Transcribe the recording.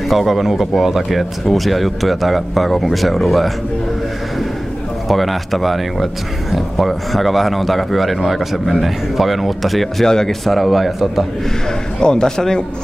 Kaukalon ulkopuoleltakin, että uusia juttuja täällä pääkaupunkiseudulla ja paljon nähtävää, niin kuin, että aika vähän on täällä pyörinyt aikaisemmin, niin paljon uutta sielläkin saralla. Ja on tässä niin kuin